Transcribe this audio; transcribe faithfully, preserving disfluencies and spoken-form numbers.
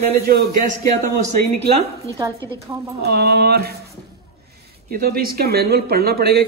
मैंने जो गैस किया था वो सही निकला। निकाल के दिखाओ बाहर। और ये तो अभी इसका मैनुअल पढ़ना पड़ेगा।